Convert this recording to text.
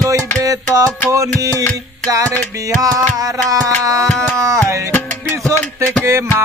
লইবে তখনই চার বিহারায়, পিছন থেকে।